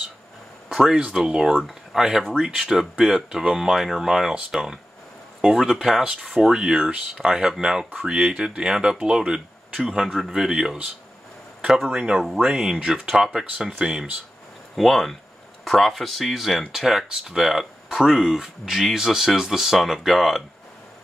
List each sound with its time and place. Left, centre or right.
0.7 s a sound: centre
0.9 s speech: centre
11.9 s speech: centre
14.8 s speech: centre